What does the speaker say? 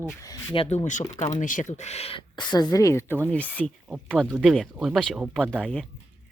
Я думаю, що поки вони ще тут созріють, то вони всі опадуть. Диви, ой, бачиш, опадає.